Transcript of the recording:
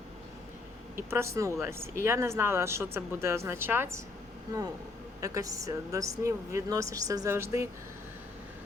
І проснулась. І я не знала, що це буде означати. Ну, якось до снів відносишся завжди.